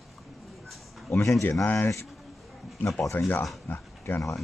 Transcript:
我们先简单那保存一下啊，那这样的话。